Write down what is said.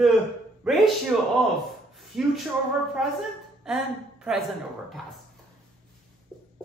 The ratio of future over present and present over past.